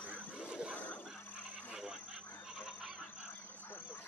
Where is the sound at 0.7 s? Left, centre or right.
Left.